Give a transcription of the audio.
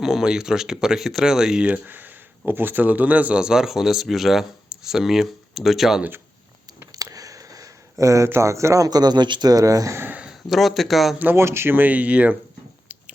Ми їх трошки перехитрили і опустили донизу, а зверху вони собі вже самі дотягнуть. Так, рамка у нас на 4 дротика. Навощуємо ми її.